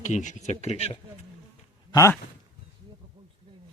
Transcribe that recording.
Закінчується криша. А?